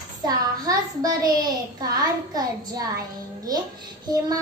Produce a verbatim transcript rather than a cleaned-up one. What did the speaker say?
साहस भरे कार्य कर जाएंगे। हिमा।